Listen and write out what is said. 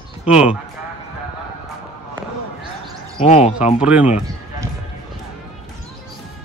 Tuh. Oh, samperin lah.